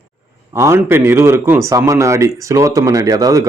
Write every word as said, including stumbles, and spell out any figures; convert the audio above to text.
ஆண் பெண் இருவருக்கும் சமநாடி, சிலோத்தம நாடி, அதாவது.